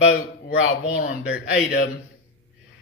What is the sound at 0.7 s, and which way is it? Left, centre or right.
Speech, left.